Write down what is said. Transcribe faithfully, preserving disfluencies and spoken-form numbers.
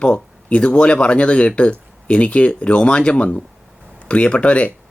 ഇതുപോലെ പറഞ്ഞത് കേട്ട് എനിക്ക് രോമാഞ്ചം വന്നു. പ്രിയപ്പെട്ടവരെ.